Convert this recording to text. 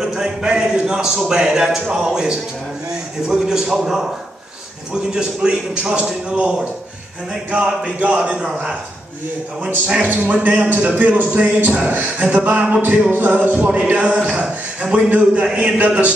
Thing bad is not so bad after all, is it? Amen. If we can just hold on. If we can just believe and trust in the Lord and let God be God in our life. Yeah. And when Samson went down to the Philistines, and the Bible tells us what he done, and we knew the end of the